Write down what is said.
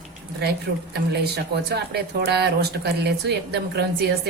Dry fruit તમે લઈ શકો છો. આપણે થોડા રોસ્ટ કરી લેશું, એકદમ ક્રન્ચી હશે.